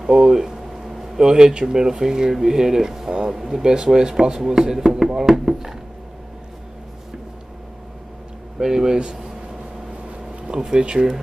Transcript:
Oh, it'll hit your middle finger if you hit it. The best way as possible is hit it from the bottom. But anyways, cool feature.